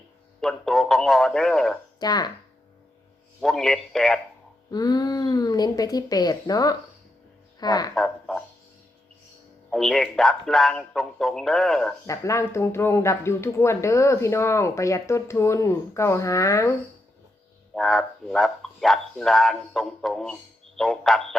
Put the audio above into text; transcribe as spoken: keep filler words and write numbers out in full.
ส่วนตัวของออเดอร์ จ้า วงเล็บแปด อืม เน้นไปที่เป็ดเนาะค่ะ ครับครับครับเลขดับล่างตรงๆเด้อ ดับล่างตรงๆ ดับอยู่ทุกงวดเด้อพี่น้อง ประหยัดต้นทุนเก้าหาง ครับรับจัดล่างตรงๆโตกลับ